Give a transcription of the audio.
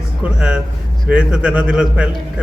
श्रेय तर त्यांना दिलंच पाहिजे.